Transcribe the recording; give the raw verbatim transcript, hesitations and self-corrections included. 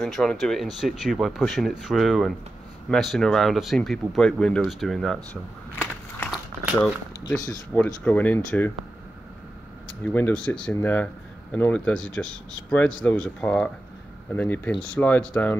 Than trying to do it in situ by pushing it through and messing around. I've seen people break windows doing that. So, so this is what it's going into. Your window sits in there, and all it does is just spreads those apart, and then your pin slides down.